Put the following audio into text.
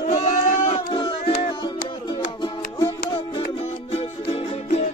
Carnaval, otro permanece.